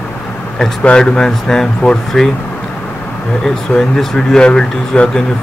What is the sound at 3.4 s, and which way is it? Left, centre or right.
Speech, centre.